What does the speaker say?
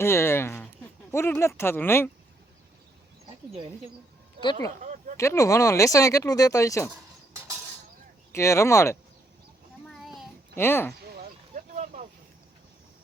એ પૂરું જ નથી થતું નહીં. થાકી જવાય નહીં? કેટલું કેટલું ભણવાનું, લેસન કેટલું દેતા હશે કે રમાડે? હે.